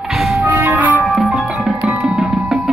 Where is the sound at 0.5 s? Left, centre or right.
Right.